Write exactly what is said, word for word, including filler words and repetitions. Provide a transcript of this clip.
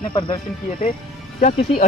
प्रदर्शन किए थे, क्या किसी?